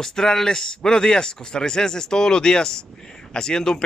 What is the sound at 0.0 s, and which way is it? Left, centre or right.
Speech, centre.